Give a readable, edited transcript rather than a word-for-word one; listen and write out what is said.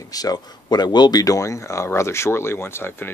So what I will be doing rather shortly once I finish